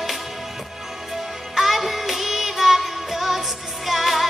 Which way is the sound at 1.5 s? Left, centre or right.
Centre.